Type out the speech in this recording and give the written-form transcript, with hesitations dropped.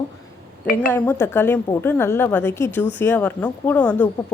வெங்காயமும் தக்காளியும் போட்டு நல்லா வதக்கி ஜூஸியாக வரணும். கூட வந்து உப்பு.